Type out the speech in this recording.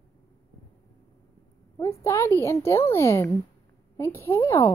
Where's Daddy and Dylan? And Kale?